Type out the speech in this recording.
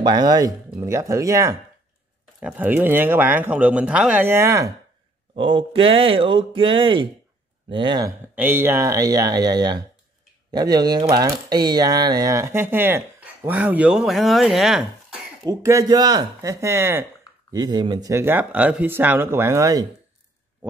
Bạn ơi, mình gắp thử nha. Gắp thử vô nha các bạn, không được mình tháo ra nha. Ok, ok. Nè, ây da, ây da, ây da, ây da. Gắp vô nha các bạn. Ây da nè. Wow, vừa quá các bạn ơi nè. Ok chưa? Vậy thì mình sẽ gắp ở phía sau nữa các bạn ơi.